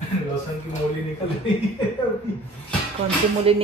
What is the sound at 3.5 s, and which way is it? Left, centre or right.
Music, right.